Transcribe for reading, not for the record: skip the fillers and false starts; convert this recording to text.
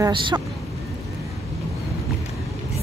Хорошо.